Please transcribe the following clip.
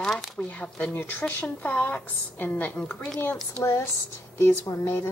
Back we have the nutrition facts and the ingredients list. These were made